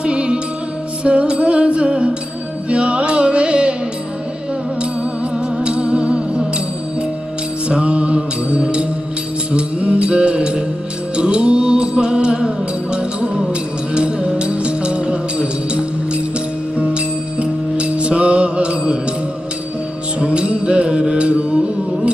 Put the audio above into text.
सहज द्यावे सावळे सुंदर रूप मनोहर सावळे, सावळे सुंदर रूप.